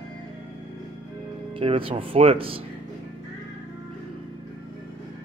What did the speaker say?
Gave it some flits.